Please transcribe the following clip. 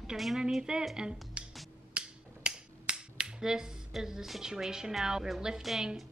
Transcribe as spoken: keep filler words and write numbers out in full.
Getting underneath it, and this is the situation now. We're lifting.